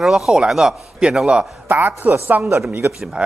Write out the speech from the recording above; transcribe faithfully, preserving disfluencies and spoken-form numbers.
然后后来呢，变成了达特桑的这么一个品牌。